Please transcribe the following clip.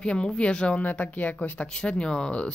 Mówię, że one takie jakoś tak średnio.